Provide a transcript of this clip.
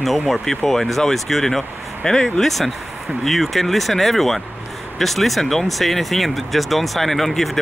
Know more people, and it's always good, you know. And listen, you can listen everyone. Just listen, don't say anything, and just don't sign and don't give the